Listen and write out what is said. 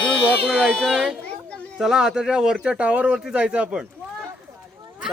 वॉकला जायचं आहे. चला, आता त्या वरच्या टावर वरती जायचं आपण.